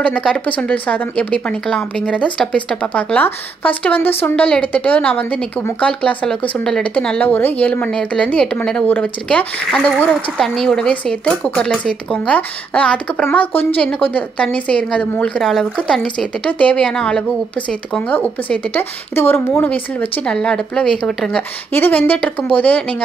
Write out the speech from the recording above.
இந்த கருப்பு சுண்டல் சாதம் எப்படி பண்ணிக்கலாம் அப்படிங்கிறத ஸ்டெப் பை ஸ்டெப்பாக பார்க்கலாம். ஃபஸ்ட்டு வந்து சுண்டல் எடுத்துகிட்டு நான் வந்து இன்றைக்கி முக்கால் கிளாஸ் அளவுக்கு சுண்டல் எடுத்து நல்லா ஒரு 7 மணி நேரத்துலேருந்து 8 மணி நேரம் ஊற வச்சுருக்கேன். அந்த ஊற வச்சு தண்ணியோடவே சேர்த்து குக்கரில் சேர்த்துக்கோங்க. அதுக்கப்புறமா கொஞ்சம் இன்னும் கொஞ்சம் தண்ணி சேருங்க, அது மூழ்கிற அளவுக்கு தண்ணி சேர்த்துட்டு தேவையான அளவு உப்பு சேர்த்துக்கோங்க. உப்பு சேர்த்துட்டு இது ஒரு 3 விசில் வச்சு நல்லா அடுப்பில் வேக விட்டுருங்க. இது வெந்துட்டு இருக்கும்போது நீங்கள்